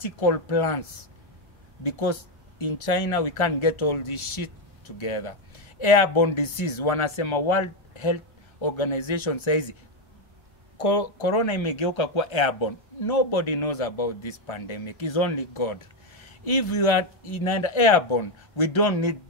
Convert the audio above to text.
Plants, because in China we can't get all this shit together. Airborne disease, wanasema World Health Organization saizi corona imegeuka kuwa airborne. Nobody knows about this pandemic. It's only God. If you are inaenda airborne, we don't need.